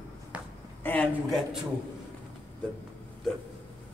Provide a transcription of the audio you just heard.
And you get to the